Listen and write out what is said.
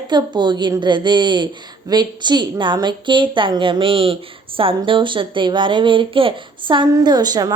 போகின்றது. வெற்றி நமக்கே தங்கமே. சந்தோஷத்தை வரவேற்க சந்தோஷமா.